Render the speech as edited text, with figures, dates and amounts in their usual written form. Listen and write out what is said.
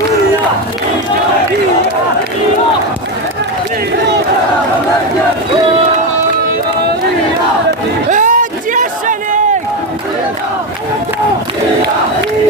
জিয়া সৈনিক।